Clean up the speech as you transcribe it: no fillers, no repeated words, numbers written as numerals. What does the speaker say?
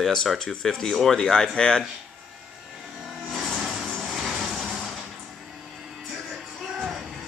The SR250 or the iPad.